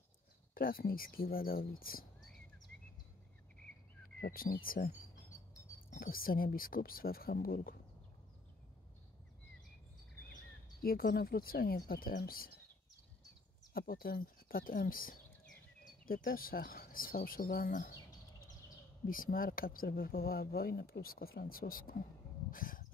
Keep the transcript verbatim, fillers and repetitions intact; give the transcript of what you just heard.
Praw miejskich Wadowic. Rocznicę powstania biskupstwa w Hamburgu. Jego nawrócenie w Bad Ems, a potem w Bad Ems depesza sfałszowana Bismarcka, która wywołała wojnę prusko-francuską.